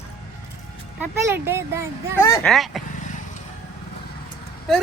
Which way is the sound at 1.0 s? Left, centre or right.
Centre.